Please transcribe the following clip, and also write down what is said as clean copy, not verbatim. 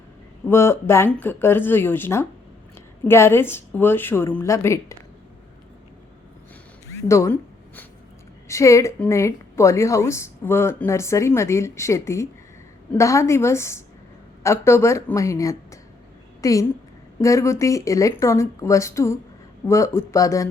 व बँक कर्ज योजना, गॅरेज व शोरूमला भेट. 2. Shade net, polyhouse व नर्सरीमधील शेती, 10 दिवस, ऑक्टोबर महिन्यात. 3. घरगुती इलेक्ट्रॉनिक वस्तू व उत्पादन.